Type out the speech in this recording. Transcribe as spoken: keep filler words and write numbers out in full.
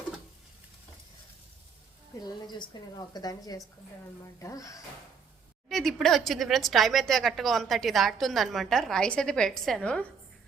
పిల్లల్ని చూసుకుని ఇలా ఒక్కదాన్ని చేసుకుంటాను అనమాట. ఇది ఇప్పుడే వచ్చింది ఫ్రెండ్స్. టైం అయితే కరెక్ట్గా వన్ థర్టీ దాటుతుంది అనమాట. రైస్ అయితే పెట్టాను.